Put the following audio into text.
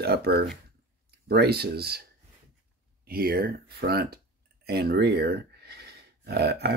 Upper braces here, front and rear. I